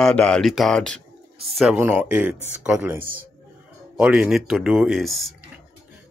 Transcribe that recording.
That littered 7 or 8 cutlings. All you need to do is